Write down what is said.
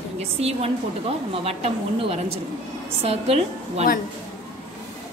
இங்கே C1 போட்டுக்கோ. நம்ம வட்டம் 1 வரைஞ்சிருக்கோம். சர்க்கிள் 1.